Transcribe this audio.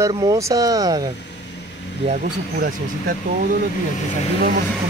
Hermosa. Le hago su curacioncita todos los días, desayuno, almuerzo y comida.